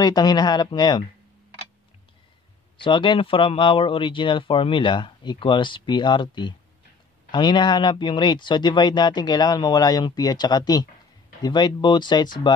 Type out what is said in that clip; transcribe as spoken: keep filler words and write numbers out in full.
Rate ang hinahanap ngayon. So again, from our original formula equals P R T. Ang hinahanap yung rate. So divide natin, kailangan mawala yung P at saka T. Divide both sides by